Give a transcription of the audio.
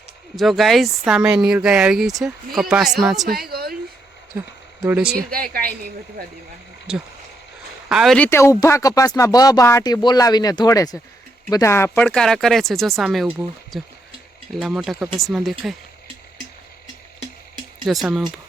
જો ગાઈઝ, સામે નીલગાય આવી ગઈ છે, કપાસમાં છે. જો દોડે છે. ગાય કાંઈ નહીં વધવા દેવાનું. જો આવી રીતે ઊભા કપાસમાં બહાટી બોલાવીને ધોડે છે, બધા પડકારા કરે છે. જો સામે ઊભો, જો એટલા મોટા કપાસમાં દેખાય. જો સામે ઊભો.